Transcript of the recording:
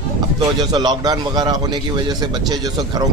अब तो जैसे लॉकडाउन वगैरह होने की वजह से बच्चे जैसे घरों।